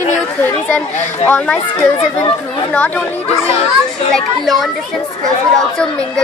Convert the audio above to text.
New things and all my skills have improved. Not only do we learn different skills, but also mingle.